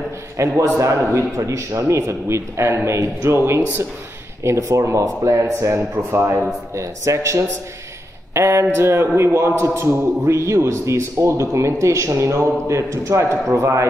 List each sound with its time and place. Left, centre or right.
0.4 s a man's voice: right